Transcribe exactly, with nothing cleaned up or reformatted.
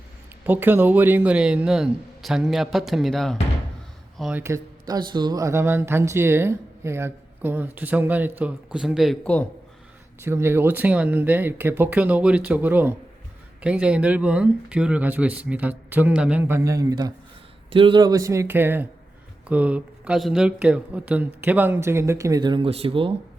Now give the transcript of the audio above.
복현 오거리 인근에 있는 장미 아파트입니다. 어, 이렇게 아주 아담한 단지에 예, 그 주차 공간이 또 구성되어 있고, 지금 여기 오 층에 왔는데 이렇게 복현 오거리 쪽으로 굉장히 넓은 view를 가지고 있습니다. 정남향 방향입니다. 뒤로 돌아보시면 이렇게 그 아주 넓게 어떤 개방적인 느낌이 드는 곳이고.